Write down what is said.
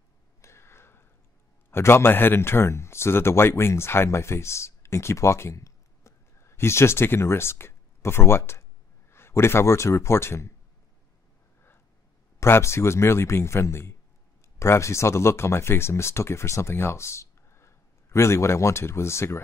I drop my head and turn so that the white wings hide my face, and keep walking. He's just taken a risk, but for what? What if I were to report him? Perhaps he was merely being friendly. Perhaps he saw the look on my face and mistook it for something else. Really, what I wanted was a cigarette.